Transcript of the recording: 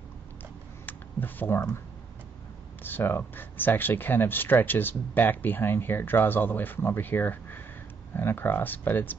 the form. So this actually kind of stretches back behind here. It draws all the way from over here and across, but it's